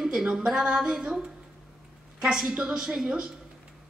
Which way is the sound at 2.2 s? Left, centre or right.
Centre.